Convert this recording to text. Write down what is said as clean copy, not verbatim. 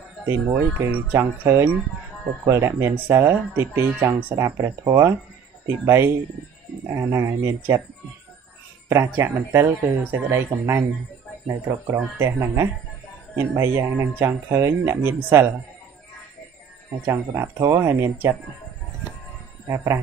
ទី1 គឺចង់ឃើញបុគ្គលអ្នកមានសិល ទី2 ចង់ស្ដាប់ព្រះធម៌ ទី3 ហ្នឹងហើយ មានចិត្តប្រាសចាកមន្ទិល គឺសេចក្តីកំណាញ់នៅគ្រប់គ្រងផ្ទះហ្នឹងណា។ មាន3យ៉ាងហ្នឹង ចង់ឃើញអ្នកមានសិល ហើយចង់ស្ដាប់ធម៌ ហើយមានចិត្តប្រាស។